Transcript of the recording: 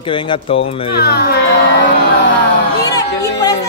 Que venga Tom, me dijo. Mire, y por eso.